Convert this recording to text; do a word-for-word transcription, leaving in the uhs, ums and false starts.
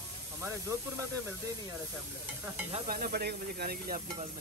हमारे जोधपुर में तो ये मिलते ही नहीं यार ऐसे आमलेट। यहाँ पे आना पड़ेगा मुझे खाने के लिए आपके पास में।